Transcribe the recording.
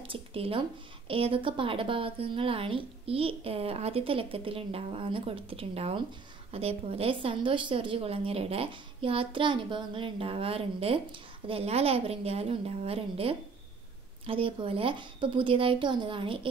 സബ്ജക്റ്റിലും ഏതൊക്കെ പാഠഭാഗങ്ങളാണ് ഈ ആദ്യത്തെ ലക്കത്തിൽ ഉണ്ടാവുകയെന്ന് കൊടുത്തിട്ടുണ്ടാവും. അതേപോലെ സന്തോഷ് ജോർജ് കുളങ്ങരയുടെ യാത്രാ അനുഭവങ്ങൾ ഉണ്ടാവാറുണ്ട്. അതെല്ലാ ലൈബ്രറി ഇന്ത്യയിലും ഉണ്ടാവാറുണ്ട്. അതേപോലെ ഇപ്പോൾ പുതിയതായിട്ട് വന്നതാണ്.